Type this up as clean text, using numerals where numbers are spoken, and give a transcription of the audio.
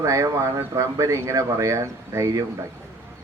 നയമാണ് ട്രംപിനെ ഇങ്ങനെ പറയാൻ ധൈര്യം ഉണ്ടാക്കി.